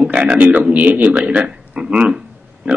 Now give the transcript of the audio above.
Cái nó đều đồng nghĩa như vậy đó.